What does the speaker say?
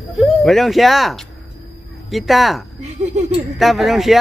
Puas zoo siab? Kib Taj, Taj puas zoo siab?